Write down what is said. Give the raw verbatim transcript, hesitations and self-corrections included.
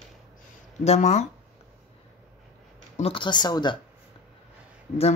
دمعة ونقطة سوداء. دمعة.